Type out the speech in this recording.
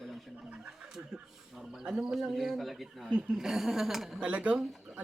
Ano mo lang yan? Kalagitnaan. Talagang.